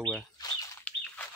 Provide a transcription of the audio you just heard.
हुआ है।